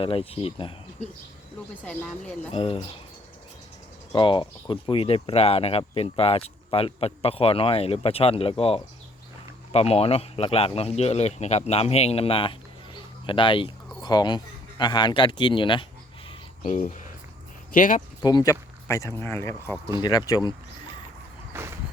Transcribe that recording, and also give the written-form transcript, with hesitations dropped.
อะไรฉีดนะ ลูกไปใส่น้ำเล่นแล้ว เออ ก็คุณปุ้ยได้ปลานะครับ เป็นปลาคอน้อย หรือปลาช่อนแล้วก็ปลาหมอเนาะหลักๆเนาะเยอะเลยนะครับ น้ำแห้งน้ำนา ก็ได้ของอาหารการกินอยู่นะเออโอเคครับ ผมจะไปทำงานแล้วขอบคุณที่รับชม